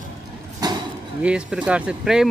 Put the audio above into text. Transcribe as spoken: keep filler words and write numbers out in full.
ये इस प्रकार से प्रेम।